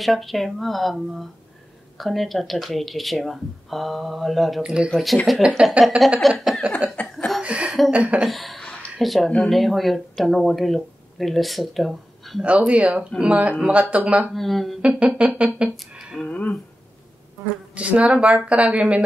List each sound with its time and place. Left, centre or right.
0.0 s speech: centre
4.6 s speech: centre
4.9 s speech: centre
6.2 s a sound: centre
7.0 s a sound: left
7.4 s a sound: right
7.9 s speech: right
8.2 s speech: centre
12.4 s speech: right
14.3 s speech: centre
14.8 s speech: centre
16.3 s a sound: left
17.7 s speech: right